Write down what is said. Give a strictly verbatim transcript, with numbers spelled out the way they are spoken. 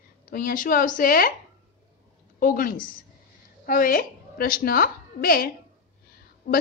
તો અહીંયા શું આવશે? ઓગણીસ. હવે પ્રશ્ન બે.